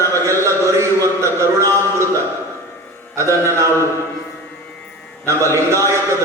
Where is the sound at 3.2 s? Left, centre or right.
Right.